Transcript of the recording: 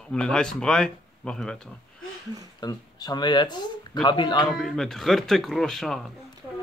Um den heißen Brei. Machen wir weiter. Dann schauen wir jetzt Kabil an. Kabil mit Hrithik Roshan.